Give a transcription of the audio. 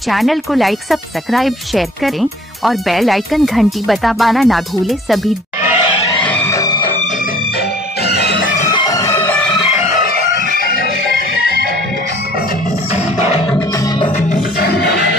Channel को like, subscribe, share करें और बेल आइकन घंटी दबाना ना भूलें। सभी।